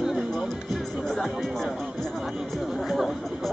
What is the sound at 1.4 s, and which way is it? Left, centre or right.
Speech, centre.